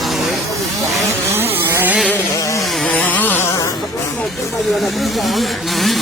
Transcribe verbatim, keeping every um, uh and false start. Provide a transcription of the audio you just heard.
ขึ้นมาอยู่อันดับที่สอง